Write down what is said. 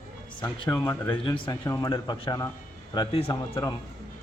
Residents సంక్షేమ మండలి పక్షాన ప్రతి సంవత్సరం.